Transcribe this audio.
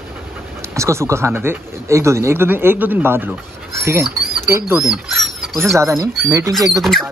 इसको सूखा खाना दे एक दो दिन, एक दो दिन, एक दो दिन बाद लो, ठीक है, एक दो दिन, उससे ज़्यादा नहीं, मेटिंग के एक दो दिन बाद।